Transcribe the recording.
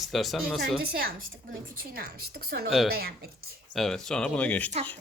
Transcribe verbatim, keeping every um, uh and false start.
İlk İstersen nasıl? önce şey almıştık. Bunun küçüğünü almıştık. Sonra onu Evet. beğenmedik. Evet, sonra buna geçtik. Tatlı.